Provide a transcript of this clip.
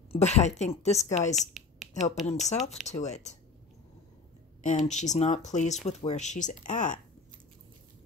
But I think this guy's helping himself to it. And she's not pleased with where she's at.